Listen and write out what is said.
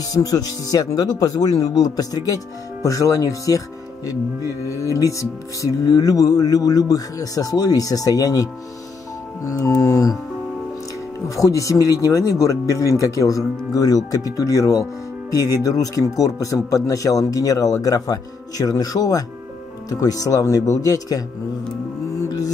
1760 году позволено было постригать по желанию всех лиц любых сословий и состояний. В ходе Семилетней войны город Берлин, как я уже говорил, капитулировал перед русским корпусом под началом генерала графа Чернышова. Такой славный был дядька.